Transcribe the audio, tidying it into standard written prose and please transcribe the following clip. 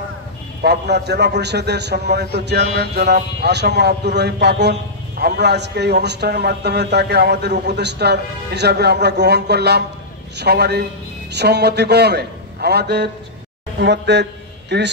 পাবনা জেলা পরিষদের সম্মানিত চেয়ারম্যান জনাব আসাম আব্দুর রহিম পাকন, আমরা আজকে এই অনুষ্ঠানের মাধ্যমে তাকে আমাদের উপদেষ্টা হিসাবে আমরা গ্রহণ করলাম সবারই সম্মতিক্রমে। আমাদের মধ্যে 30।